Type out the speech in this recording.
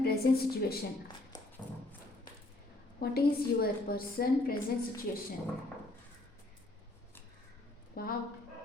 Present situation. What is your person present situation? Wow.